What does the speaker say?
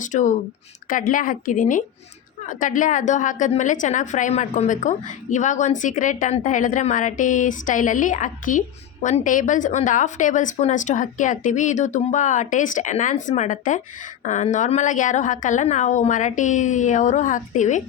ಅಷ್ಟು ಕಡಲೆ ಹಾಕಿದ್ದೀನಿ. ಕಡಲೆ ಅದು ಹಾಕಿದ್ಮೇಲೆ ಚೆನ್ನಾಗಿ ಫ್ರೈ ಮಾಡ್ಕೊಬೇಕು. ಇವಾಗ ಒಂದು ಸೀಕ್ರೆಟ್ ಅಂತ ಹೇಳಿದ್ರೆ, ಮರಾಠಿ ಸ್ಟೈಲಲ್ಲಿ ಅಕ್ಕಿ ಒಂದು ಹಾಫ್ ಟೇಬಲ್ ಸ್ಪೂನಷ್ಟು ಅಕ್ಕಿ ಹಾಕ್ತೀವಿ. ಇದು ತುಂಬ ಟೇಸ್ಟ್ ಎನ್ಹಾನ್ಸ್ ಮಾಡುತ್ತೆ. ನಾರ್ಮಲಾಗಿ ಯಾರೂ ಹಾಕಲ್ಲ, ನಾವು ಮರಾಠಿಯವರು ಹಾಕ್ತೀವಿ.